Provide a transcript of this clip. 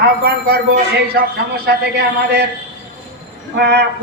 আহ্বান করব এই সব সমস্যা থেকে আমাদের।